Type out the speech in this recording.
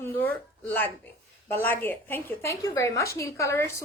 সুন্দর লাগবে বা লাগে। Thank you, thank you very much. নীল কালারের।